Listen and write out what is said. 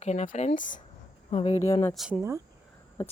ఓకేనా ఫ్రెండ్స్, మా వీడియో నచ్చిందా?